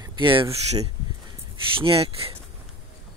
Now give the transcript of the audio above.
Pierwszy śnieg.